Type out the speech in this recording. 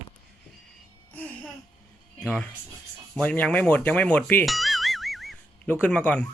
เนาะ มันยังไม่หมดยังไม่หมดพี่ ลุกขึ้นมาก่อน